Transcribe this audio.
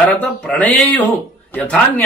Bharata ಪ್ರಣಯೇಯು ಯಥಾನ್ಯ.